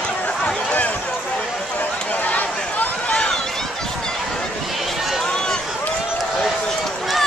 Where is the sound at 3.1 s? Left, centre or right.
Left.